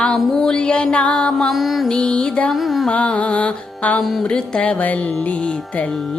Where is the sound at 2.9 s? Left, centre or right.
Left.